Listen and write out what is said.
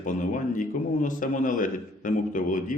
Пануванні, і кому воно само належить, тому, хто володів.